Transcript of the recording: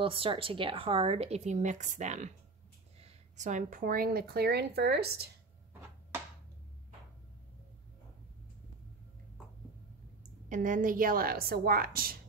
Will start to get hard if you mix them. So I'm pouring the clear in first, and then the yellow. So watch.